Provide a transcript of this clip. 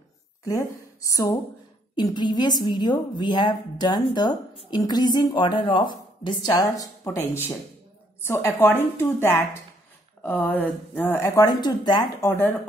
Clear? So in previous video we have done the increasing order of discharge potential. So according to that order